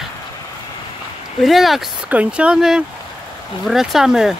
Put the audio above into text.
Relaks skończony. Wracamy.